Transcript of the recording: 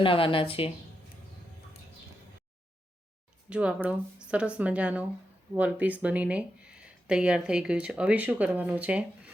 બનાવવાના છે. જો, આપણો સરસ મજાનો વોલ પીસ બનીને તૈયાર થઈ ગયું છે. હવે શું કરવાનું છે?